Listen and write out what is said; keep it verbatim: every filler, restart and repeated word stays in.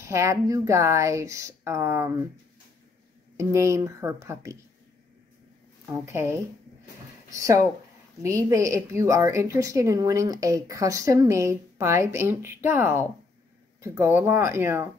Have you guys um, name her puppy. Okay? So leave a, if you are interested in winning a custom-made five inch doll to go along, you know,